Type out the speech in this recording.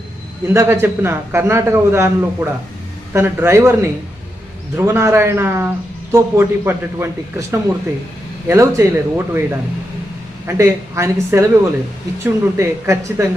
ఇందాక చెప్పిన కర్ణాటక ఉదాహరణలో కూడా తన డ్రైవర్ని ధ్రువనారాయణతో పోటీ పడ్డటువంటి కృష్ణమూర్తి ఎలవ్ చేయలేదు ఓటు వేయడానికి. అంటే ఆయనకి సెలవు ఇవ్వలేదు. ఇచ్చి ఉండుంటే ఖచ్చితంగా.